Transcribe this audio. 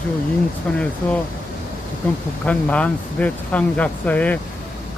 인천에서 지금 북한 만수대 창작사의.